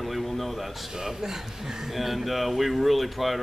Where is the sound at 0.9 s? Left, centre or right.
Centre.